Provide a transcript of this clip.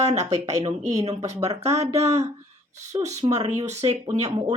Apay painom-inom pas barkada. Sus Mariusep, unya mo.